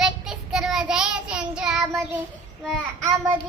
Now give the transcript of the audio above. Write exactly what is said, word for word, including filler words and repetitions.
Practice કરવા જઈએ છીએ અને જો આ બધી આ બધી.